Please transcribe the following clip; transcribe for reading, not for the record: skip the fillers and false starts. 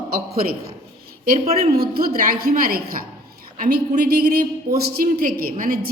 অক্ষরেখা। এরপরে মধ্য দ্রাঘিমা রেখা, আমি 20 ডিগ্রি পশ্চিম থেকে মানে